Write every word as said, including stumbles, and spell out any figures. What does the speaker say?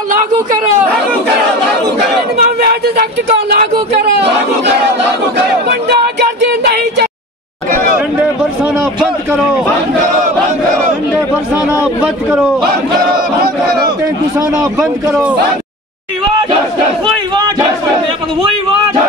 लागू करो, लागू करो, लागू करो। Minimum wages act को लागू करो, लागू करो, लागू करो। गुंडागर्दी नहीं चलेगी। डंडे बरसाना बंद करो, बंद करो, बंद करो। डंडे बरसाना बंद करो, बंद करो, बंद करो। लातें घुसाना बंद करो। We want, we want, we want.